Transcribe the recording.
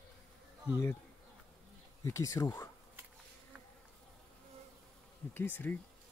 Є якийсь рух. Якийсь.